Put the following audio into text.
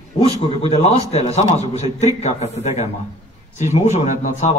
Uskuge, kui te lastele samasuguseid trikke hakkate tegema, siis ma usun, et nad saavad.